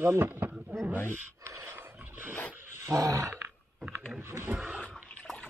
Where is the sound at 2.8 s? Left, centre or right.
Right.